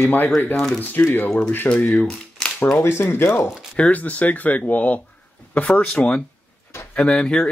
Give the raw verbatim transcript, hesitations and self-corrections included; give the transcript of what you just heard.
We migrate down to the studio where we show you where all these things go. Here's the SigFig wall, the first one, and then here